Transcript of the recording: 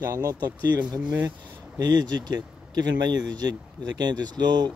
عن نقطة كتير مهمة اللي هي ال jig ات، كيف نميز ال jig إذا كانت slow.